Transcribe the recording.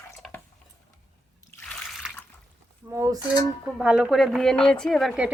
মৌসিম খুব ভালো করে ধুয়ে নিয়েছি, এবার কেটে।